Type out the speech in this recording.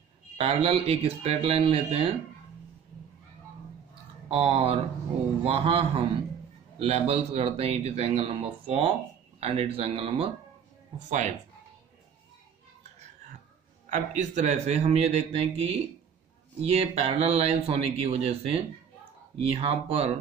Parallel एक straight line लेते हैं और वहाँ हम लेबल्स करते हैं, it is angle number 4 and it is angle number 5। अब इस तरह से हम ये देखते हैं कि ये पैरेलल लाइंस होने की वजह से यहाँ पर।